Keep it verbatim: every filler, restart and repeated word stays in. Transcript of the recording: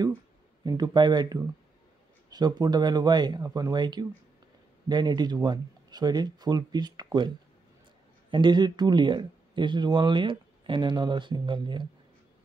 Into pi by two. So put the value y upon y cube, then it is one. So it is full pitched coil. And this is two layer. This is one layer and another single layer.